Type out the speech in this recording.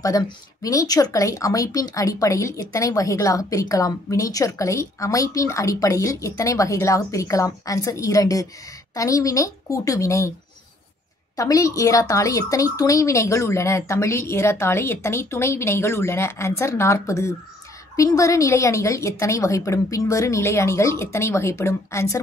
பதம். வினைச்சொற்களை அமைப்பின் அடிப்படையில் எத்தனை வகைகளாக பிரிக்கலாம்? வினைச்சொற்களை அமைப்பின் அடிப்படையில் எத்தனை வகைகளாக பிரிக்கலாம்? ஆன்சர் 2, தனிவினை, கூட்டுவினை. தமிழில் ஏறத்தாழ எத்தனை துணை வினைகள் உள்ளன? தமிழில் ஏறத்தாழ எத்தனை துணை வினைகள் உள்ளன? ஆன்சர் 40. பின்வரு நிலை அணிகள் எத்தனை வகைப்படும்? பின்வரு நிலை அணிகள் எத்தனை வகைப்படும்? ஆன்சர்.